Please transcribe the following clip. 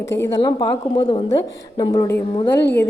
இதெல்லாம் பார்க்கும்போது வந்து நம்மளுடைய முதல்.